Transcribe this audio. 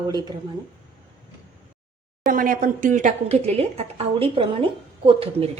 आवडीप्रमाणे आपण तीळ टाकून घेतलेले. आता आवडीप्रमाणे कोथिंबीर.